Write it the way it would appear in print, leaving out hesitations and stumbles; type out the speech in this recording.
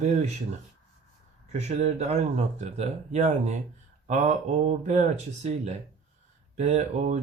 Işını. Köşeleri de aynı noktada. Yani AOB açısı ile BOC.